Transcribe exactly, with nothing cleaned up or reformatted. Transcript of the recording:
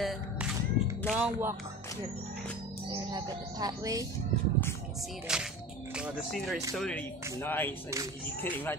Long walk here. There you have it, the pathway. You can see there. Uh, the scenery is totally nice, and you can imagine.